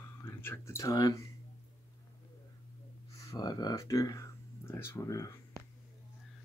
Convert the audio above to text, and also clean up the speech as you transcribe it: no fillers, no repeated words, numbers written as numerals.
I'm gonna check the time. 5 after. I just want to